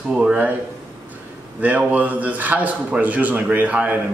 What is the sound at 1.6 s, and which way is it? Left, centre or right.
Speech, centre.